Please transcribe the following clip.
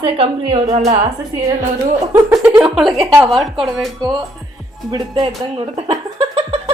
ಕಂಪ್ನಿಯವರು ಅಲ್ಲ, ಆಸೆ ಸೀರಿಯಲ್ ಅವರು ಅವಳಿಗೆ ಅವಾರ್ಡ್ ಕೊಡಬೇಕು. ಬಿಡದೆ ಇದ್ದಂಗೆ ನೋಡ್ತಾಳೆ.